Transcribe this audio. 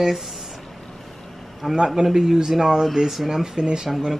I'm not going to be using all of this. When I'm finished, I'm going to